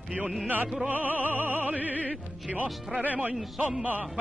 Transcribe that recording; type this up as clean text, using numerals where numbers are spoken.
Più naturali, ci mostreremo insomma.